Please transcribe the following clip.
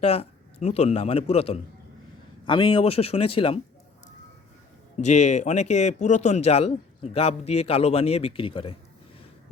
নূতন না, মানে পুরাতন। আমি অবশ্য শুনেছিলাম যে অনেকে পুরাতন জাল গাব দিয়ে কালো বানিয়ে বিক্রি করে।